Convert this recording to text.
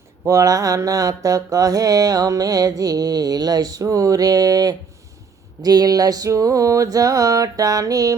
ભોળાનાથ કહે અમે ઝીલશું રે, ઝીલશું જટાની.